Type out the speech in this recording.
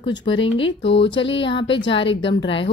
कुछ भरेंगे। तो चलिए यहाँ पे जार एकदम ड्राई हो।